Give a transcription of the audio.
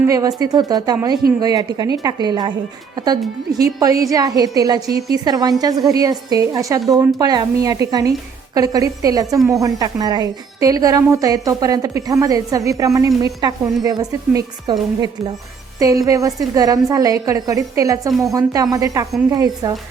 व्यवस्थित होतं, त्यामुळे हिंग या ठिकाणी टाकलेलं आहे. आता ही पळी जी आहे तेलाची ती सर्वांच्याच घरी असते. अशा 2 पळ्या मी या ठिकाणी कडकडीत तेलाचं मोहन टाकणार आहे. तेल गरम होतं आहे तोपर्यंत पिठामध्ये चवीप्रमाणे मीठ टाकून व्यवस्थित मिक्स करून घेतलं. तेल व्यवस्थित गरम झालं आहे, कडकडीत तेलाचं मोहन त्यामध्ये टाकून घ्यायचं.